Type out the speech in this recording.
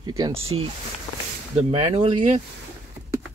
You can see the manual here.